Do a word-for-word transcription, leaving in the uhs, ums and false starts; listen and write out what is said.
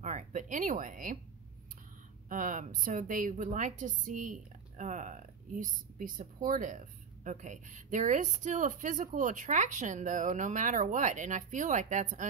All right, but anyway, um, so they would like to see uh, you be supportive. Okay, there is still a physical attraction, though, no matter what, and I feel like that's